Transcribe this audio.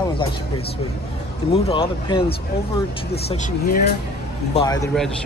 That one's actually pretty sweet. They moved all the pins over to the section here by the register.